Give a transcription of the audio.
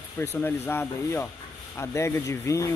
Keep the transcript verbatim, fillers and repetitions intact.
Personalizado aí, ó. Adega de vinho.